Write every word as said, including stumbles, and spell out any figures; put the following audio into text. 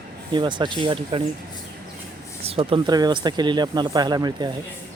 निवासाची या ठिकाणी स्वतंत्र व्यवस्था केलेली आपणाला पाहायला मिळते आहे.